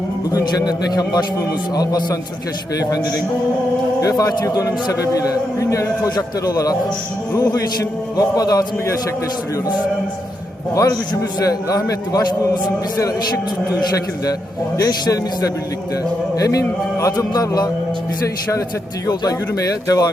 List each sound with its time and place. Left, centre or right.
0.3 s a man's voice: left
4.2 s a man's voice: left
6.1 s a man's voice: left
10.8 s a man's voice: left
14.8 s a man's voice: left
19.0 s a man's voice: left